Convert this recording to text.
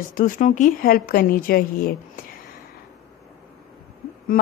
दूसरों की हेल्प करनी चाहिए।